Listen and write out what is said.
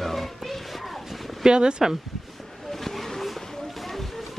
Feel this one.